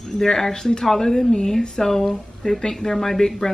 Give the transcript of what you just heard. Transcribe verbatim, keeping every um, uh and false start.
They're actually taller than me, so they think they're my big brother.